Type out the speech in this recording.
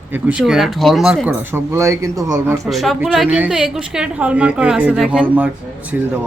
21 carat hallmark করা, সবগুলাই কিন্তু হলমার্ক করা। সবগুলাই কিন্তু 21 ক্যারেট হলমার্ক করা আছে, দেখেন। হলমার্ক সিল দেওয়া।